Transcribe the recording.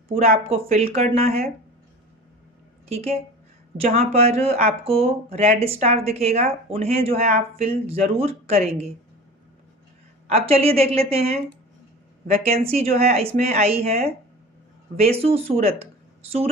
पूरा आपको फिल करना है, ठीक है। जहाँ पर आपको रेड स्टार दिखेगा उन्हें जो है आप फिल ज़रूर करेंगे। अब चलिए देख लेते हैं वैकेंसी जो है इसमें आई है वेसू सूरत।